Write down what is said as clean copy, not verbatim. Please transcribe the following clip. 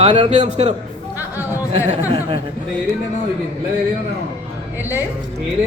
ആരാർക്ക് നമസ്കാരം. ഏരിയ എന്നാ നോക്കി, എല്ലാ ഏരിയ വേണോ? എല്ലാവരും. ഏരിയ.